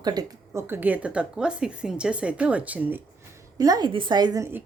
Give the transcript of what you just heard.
ఒక గీత తక్కువ 6 ఇంచెస్ అయితే వచ్చింది. ఇలా ఇది సైజు.